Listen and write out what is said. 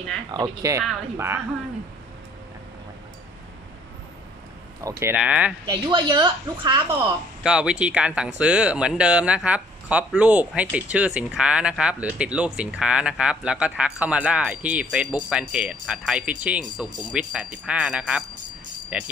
นะ โอเค จะไปกินข้าวแล้วหิวข้าวมากเลย โอเคนะ อย่ายั่วเยอะลูกค้าบอก ก็วิธีการสั่งซื้อเหมือนเดิมนะครับ crop รูปให้ติดชื่อสินค้านะครับ หรือติดรูปสินค้านะครับ แล้วก็ทักเข้ามาได้ที่ Facebook Fanpage ผัดไทยฟิชชิ่งสุขุมวิท 85 นะครับ แต่